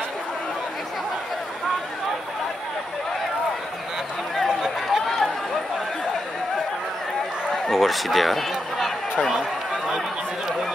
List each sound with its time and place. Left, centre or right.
4.4 s a sound: centre
5.0 s run: centre
7.5 s speech: centre
9.3 s run: centre